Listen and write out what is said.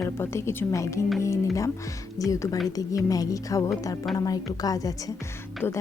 পথে কিছু ম্যাগি নিয়ে নিলাম, যেহেতু বাড়িতে গিয়ে ম্যাগি খাবো, তারপর আমার একটু কাজ আছে। তো।